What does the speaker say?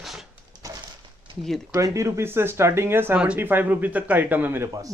ये देखो। 20 रुपीज से स्टार्टिंग है, 75 रुपीज तक का आइटम है मेरे पास।